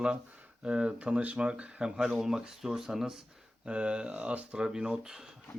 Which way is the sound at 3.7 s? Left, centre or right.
Right.